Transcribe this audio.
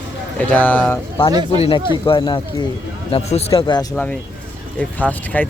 এটা পানিপুরি না কি কয়, না কি না ফুচকা কয়, আসলে আমি এই ফার্স্ট খাই।